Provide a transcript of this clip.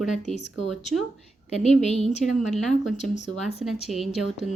కూడా తీసుకోవచ్చు, కానీ వేయించడం వల్ల కొంచెం సువాసన చేంజ్ అవుతుంది.